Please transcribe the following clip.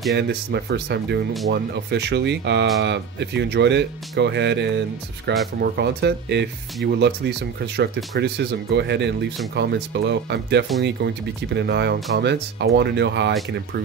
Again, this is my first time doing one officially. If you enjoyed it, go ahead and subscribe for more content. If you would love to leave some constructive criticism, go ahead and leave some comments below. I'm definitely going to be keeping an eye on comments. I want to know how I can improve.